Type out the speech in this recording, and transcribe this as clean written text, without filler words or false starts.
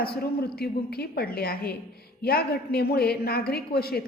वासरू मृत्युमुखी पडले आहे. या घटनेमुळे नागरिक व शेतकरी.